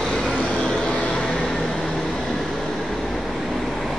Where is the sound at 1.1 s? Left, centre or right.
Left; by 3.9 s centre.